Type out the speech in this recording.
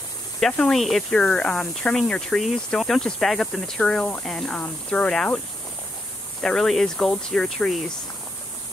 Definitely, if you're trimming your trees, don't just bag up the material and throw it out. That really is gold to your trees.